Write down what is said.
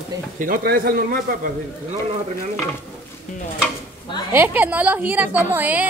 Si no traes al normal, papá, si no, no vas a terminar nunca. No. Es que no lo gira como es.